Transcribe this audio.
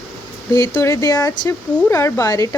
ভেতরে দেয়া আছে পুর আর বাইরেটা।